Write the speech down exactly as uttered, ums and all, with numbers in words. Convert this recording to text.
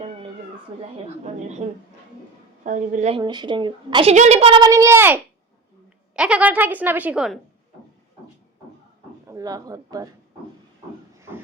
বিসমিল্লাহির রহমানির রহিম। আউযু বিল্লাহি মিনাশ শাইতানির রাজিম। আইসা জলদি পড়া বানিয়ে আয়, একা করে থাকিস না বেশিক্ষণ। আল্লাহু আকবার।